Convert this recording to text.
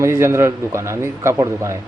म्हणजे जनरल दुकान आणि कापड दुकान आहे.